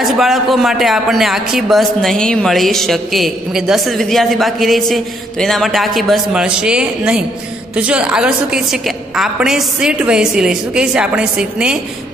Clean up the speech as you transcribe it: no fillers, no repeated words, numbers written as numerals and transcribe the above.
જ બાળકો માટે આપણને આખી બસ નહીં મળી શકે, કેમ કે 10 જ વિદ્યાર્થી બાકી રહે છે, તો એના માટે આખી બસ મળશે નહીં. તો જો આગળ શું કહે છે કે આપણે સીટ વહેંચી લઈશું. શું કહે છે? આપણે સીટને